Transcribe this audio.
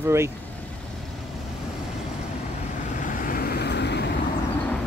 Livery.